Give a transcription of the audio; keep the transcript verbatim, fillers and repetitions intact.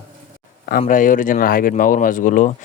আমরা এই original hybrid মাগুর মাছগুলো।